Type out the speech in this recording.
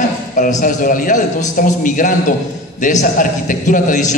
Para las salas de oralidad. Entonces estamos migrando de esa arquitectura tradicional.